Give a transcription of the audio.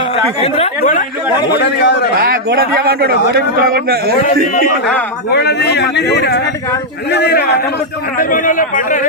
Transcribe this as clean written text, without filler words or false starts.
గోడ తీయమంటాడు, గోడ. గోడది అన్ని తీరా, అన్ని తీరా. అందరు మనోళ్ళే పడ్డారు.